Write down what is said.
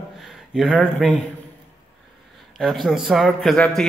You heard me. Epsom salt, because at the